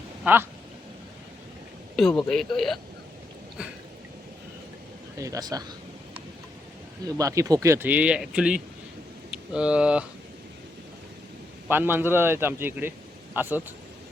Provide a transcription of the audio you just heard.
हा, हे बघा, एक एक असा. हे बाकी फोके आहेत. हे ॲक्च्युली पानमांजरं आहेत आमच्या इकडे असंच.